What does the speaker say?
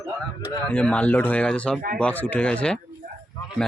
এই যে মাল লোড হয়ে গেছে, সব বক্স উঠে গেছে।